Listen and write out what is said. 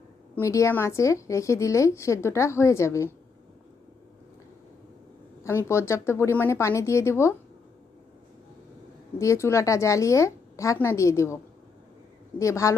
Medium আঁচে রেখে দিলেই সেদ্ধটা হয়ে যাবে। আমি পর্যাপ্ত পরিমাণে পানি দিয়ে দেব। দিয়ে চুলাটা জ্বালিয়ে ঢাকনা দিয়ে দেব। দিয়ে ভালো।